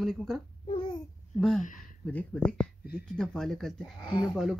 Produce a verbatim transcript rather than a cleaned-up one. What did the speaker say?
अलैकुम करो। वो देख वो देख वो देख कितना फॉलो करते हैं, कितना फॉलो।